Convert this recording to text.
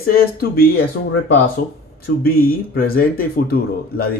Ese es to be, es un repaso. To be, presente y futuro. La